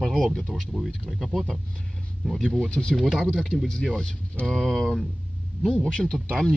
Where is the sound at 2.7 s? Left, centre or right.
Left.